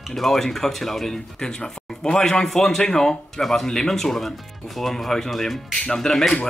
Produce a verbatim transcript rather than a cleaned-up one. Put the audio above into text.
Men det var jo i sin cocktailafdeling. Den smager fucking. Hvorfor har de så mange froderen ting herovre? Det var bare sådan en lemon sodavand. Hvor froderen, hvorfor har vi ikke sådan noget derhjemme? Nå, men den er Malibu.